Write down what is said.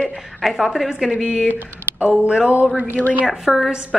I thought that it was gonna be a little revealing at first, but